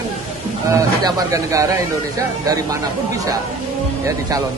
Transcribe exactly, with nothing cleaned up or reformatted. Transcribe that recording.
Setiap warga negara Indonesia dari manapun bisa ya dicalonkan.